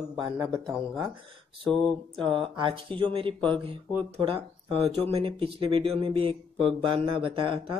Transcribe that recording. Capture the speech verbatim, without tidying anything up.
बांधना बताऊंगा। सो, आज की जो मेरी पग है वो थोड़ा, जो मैंने पिछले वीडियो में भी एक पग बांधना बताया था।